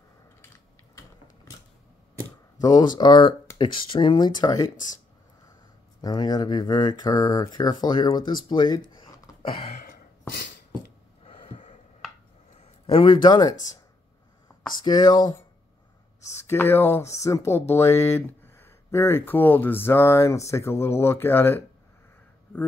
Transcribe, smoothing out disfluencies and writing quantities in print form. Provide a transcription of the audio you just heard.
Those are extremely tight. Now we got to be very careful here with this blade. And we've done it. Scale, scale, simple blade. Very cool design. Let's take a little look at it.